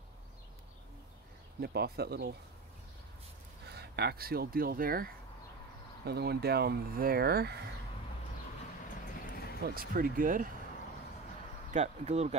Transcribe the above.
Nip off that little axial deal there. Another one down there. Looks pretty good. Got a little guy.